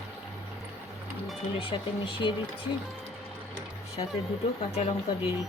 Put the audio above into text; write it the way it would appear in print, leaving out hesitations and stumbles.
ঝোলের সাথে মিশিয়ে দিচ্ছি, সাথে দুটো কাঁচা লঙ্কা দিয়ে দিচ্ছি।